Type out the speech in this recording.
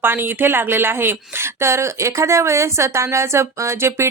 पाणी इथे लागलेलं आहे. तर एखाद्या वेळेस तांदळाचं जे पीठ